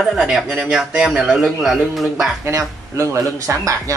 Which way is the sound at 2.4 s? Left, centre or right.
Right.